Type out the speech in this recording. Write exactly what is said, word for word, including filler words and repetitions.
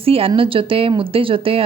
ಬಿಸಿ ಅನ್ನದ ಜೊತೆ, ಮುದ್ದೆ ಜೊತೆ.